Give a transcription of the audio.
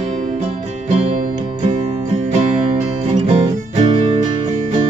(no speech)